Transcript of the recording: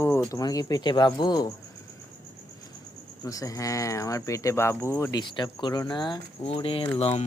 তোমার কি পেটে বাবু? বলছে হ্যাঁ আমার পেটে বাবু, ডিস্টার্ব করো না। ওরে লম্বা।